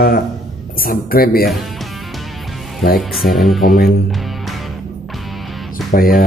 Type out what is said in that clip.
Subscribe ya, like, share, and comment supaya.